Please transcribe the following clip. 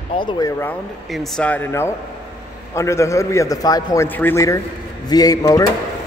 All the way around, inside and out. Under the hood, we have the 5.3 liter V8 motor.